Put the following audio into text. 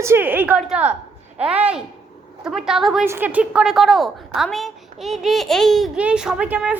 এই গাড়িটা। এই তুমি টাটা বয়সকে ঠিক করে করো, আমি এই সবাইকে আমরা।